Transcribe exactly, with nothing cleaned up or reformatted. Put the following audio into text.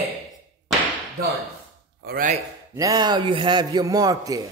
Done. All right. Now you have your mark there.